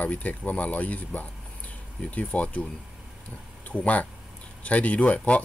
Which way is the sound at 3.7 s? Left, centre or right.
Left.